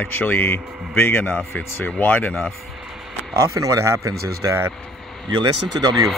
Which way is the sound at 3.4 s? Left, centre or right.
Right.